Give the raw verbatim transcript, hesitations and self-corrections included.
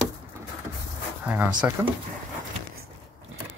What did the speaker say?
Hang on a second.